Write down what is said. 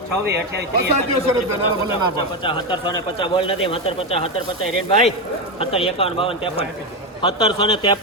26, 28, 30, 50, 1750 બોલ નથી, 1750, 1750 હિરેનભાઈ, 1751, 52, 53, 1753.